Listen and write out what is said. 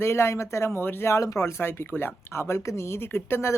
ഇല്ലായ്മത്തരം ഒരാളും പ്രോത്സാഹിപ്പിക്കൂല. അവൾക്ക് നീതി കിട്ടുന്നത്.